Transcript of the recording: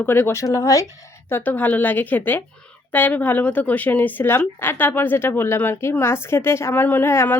করে কষানো হয় তত ভালো লাগে খেতে। তাই আমি ভালো মতো কষিয়ে নিয়েছিলাম। আর তারপর যেটা বললাম আর কি, মাছ খেতে আমার মনে হয় আমার।